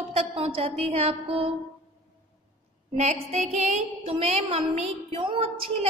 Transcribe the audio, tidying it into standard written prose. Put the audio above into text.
तक पहुंचाती है आपको। नेक्स्ट देखिए, तुम्हें मम्मी क्यों अच्छी